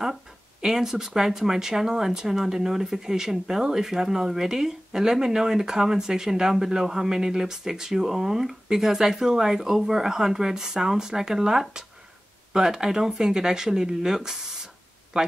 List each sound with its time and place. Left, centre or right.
0.6 s speech: centre
15.1 s speech: right